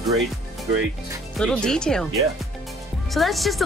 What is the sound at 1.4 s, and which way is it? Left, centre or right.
Speech, centre.